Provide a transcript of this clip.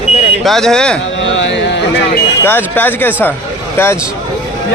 प्याज है? प्याज, प्याज कैसा प्याज?